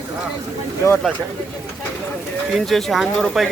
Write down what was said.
396 रुपये.